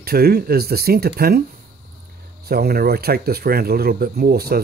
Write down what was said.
To is the center pin. So I'm going to rotate this round a little bit more so